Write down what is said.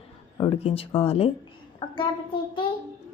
ఉడికించుకోవాలి.